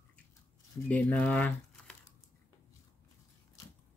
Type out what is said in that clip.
Di na.